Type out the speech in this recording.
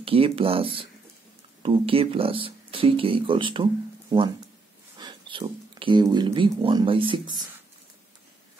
K plus 2k plus 3k equals to 1. So k will be 1 by 6.